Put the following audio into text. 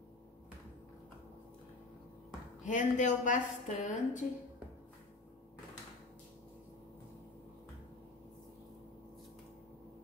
Rendeu bastante.